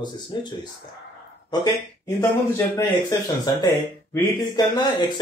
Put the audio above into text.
ని చూపిస్తారు. ఓకే, ఇంతకుముందు చెప్పిన ఎక్సెప్షన్స్ అంటే వీటికన్నా.